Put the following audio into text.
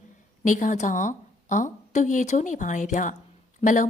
နေကောင်းကြောင့်အော်သူရေချိုးနေပါတယ်ဗျ။မလုံး။